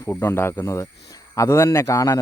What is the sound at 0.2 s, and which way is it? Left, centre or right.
Speech, left.